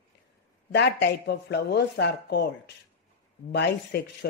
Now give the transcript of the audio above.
That type of flowers are called bisexual.